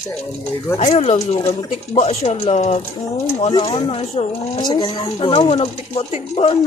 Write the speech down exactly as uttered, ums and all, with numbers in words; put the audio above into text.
Ayaw, love, so kay tikba siya, love. Oh, ano ano siya. Oh. Ano mo nagtikba-tikba.